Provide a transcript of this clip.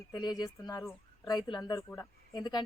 తెలియజేస్తున్నారు రైతులందరూ కూడా. ఎందుకంటే.